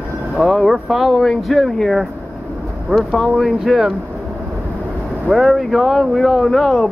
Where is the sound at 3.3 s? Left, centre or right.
Centre.